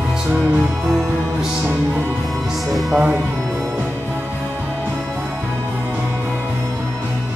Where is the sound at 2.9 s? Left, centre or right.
Centre.